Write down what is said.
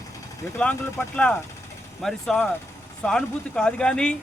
వికలాంగుల పట్ల మరి సానుభూతి కాదు కానీ.